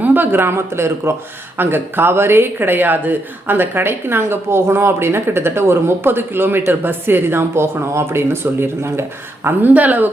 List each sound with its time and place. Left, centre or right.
0.0 s speech: right
9.6 s speech: right